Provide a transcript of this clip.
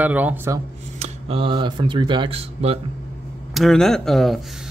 Bad at all. So from 3 packs, but other than that,